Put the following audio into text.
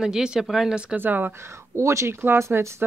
Надеюсь, я правильно сказала. Очень классная.